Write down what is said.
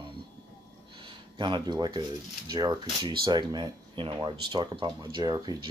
Kind of do like a JRPG segment, you know, where I just talk about my JRPG.